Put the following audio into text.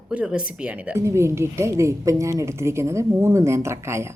ഒരു റെസിപ്പിയാണിത്. ഇതിന് വേണ്ടിയിട്ട് ഇത് ഇപ്പം ഞാൻ എടുത്തിരിക്കുന്നത് 3 നേന്ത്രക്കായ.